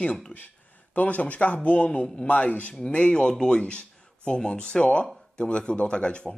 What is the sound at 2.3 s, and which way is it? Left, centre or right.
Speech, left.